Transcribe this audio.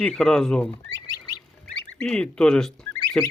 Всіх разом. І теж.